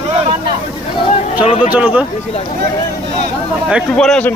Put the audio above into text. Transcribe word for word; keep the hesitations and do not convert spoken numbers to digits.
চলো তো, চলো তো, একটু পরে আসুন।